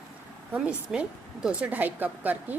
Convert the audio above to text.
हम इसमें 2 से 2.5 कप करके।